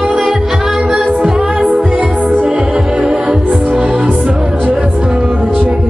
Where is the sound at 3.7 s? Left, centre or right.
Right.